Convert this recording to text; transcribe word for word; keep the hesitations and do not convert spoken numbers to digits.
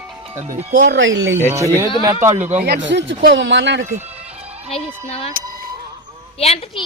కూర ఇల్లు. ఏది మెత్తాళ్ళు గోంగూర. చూసుకో మనాడికి. ఐదు ఇస్తున్నావా? ఎంత?